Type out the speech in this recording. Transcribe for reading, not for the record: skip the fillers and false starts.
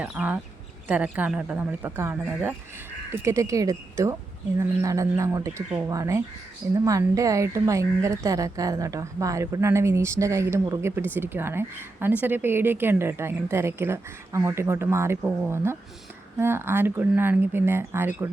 ആ തിരക്കാണ് കേട്ടോ നമ്മളിപ്പോൾ കാണുന്നത്. ടിക്കറ്റൊക്കെ എടുത്തു. ഇനി നമ്മൾ നടന്ന് അങ്ങോട്ടേക്ക് പോവാണേ. ഇന്ന് മൺഡേ ആയിട്ടും ഭയങ്കര തിരക്കായിരുന്നു കേട്ടോ. അപ്പോൾ ആര്യക്കുട്ടനാണെങ്കിൽ വിനീഷിന്റെ കയ്യിൽ മുറുകെ പിടിച്ചിരിക്കുവാണേ. അവന് ചെറിയ പേടിയൊക്കെ ഉണ്ട് കേട്ടോ, ഇങ്ങനെ തിരക്കിൽ അങ്ങോട്ടും ഇങ്ങോട്ടും മാറിപ്പോകുമെന്ന്. ആര്യക്കുട്ടനാണെങ്കിൽ പിന്നെ ആര്യക്കുട്ടൻ.